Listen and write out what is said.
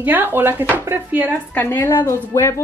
O la que tú prefieras, canela, 2 huevos.